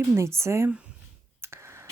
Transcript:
Це.